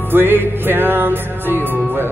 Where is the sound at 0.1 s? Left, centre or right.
Right.